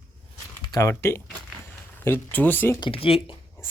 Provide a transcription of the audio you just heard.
కాబట్టి మీరు చూసి కిటికీ.